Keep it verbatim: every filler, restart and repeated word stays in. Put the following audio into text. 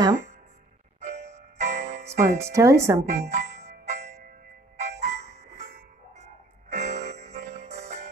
Just wanted to tell you something.